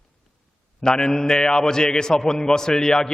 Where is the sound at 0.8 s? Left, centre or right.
Centre.